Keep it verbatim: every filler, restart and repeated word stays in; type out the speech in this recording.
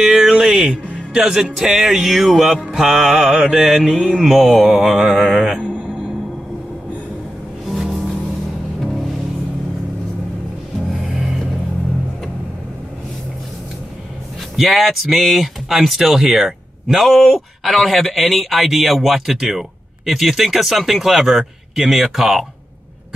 Clearly doesn't tear you apart anymore. Yeah, it's me. I'm still here. No, I don't have any idea what to do. If you think of something clever, give me a call.